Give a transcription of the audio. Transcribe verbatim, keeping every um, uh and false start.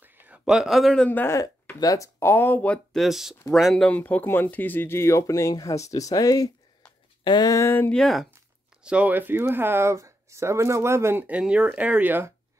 But other than that, that's all what this random Pokemon T C G opening has to say. And yeah, so if you have seven eleven in your area,